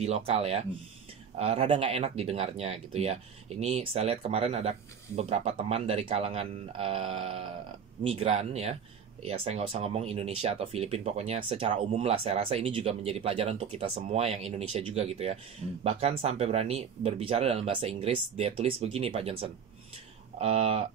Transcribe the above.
Lokal ya. Rada nggak enak didengarnya gitu ya. Ini saya lihat kemarin ada beberapa teman dari kalangan migran ya. Ya saya nggak usah ngomong Indonesia atau Filipina, pokoknya secara umum lah saya rasa ini juga menjadi pelajaran untuk kita semua yang Indonesia juga gitu ya. Bahkan sampai berani berbicara dalam bahasa Inggris, dia tulis begini, Pak Johnson.